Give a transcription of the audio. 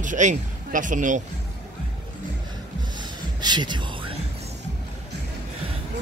Dus 1 in plaats van 0. Citywalk.